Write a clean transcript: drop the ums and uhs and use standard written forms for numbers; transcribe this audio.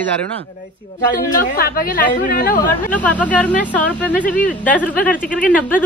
जा रहे हो ना? तुम लोग पापा के लाख बना लो और मतलब पापा के, और मैं 100 रुपए में से भी 10 रुपए खर्च करके 90।